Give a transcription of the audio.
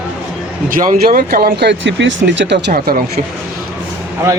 জমজমের Kalamkari three piece, নিচেটা হচ্ছে হাতার অংশ। আমরা।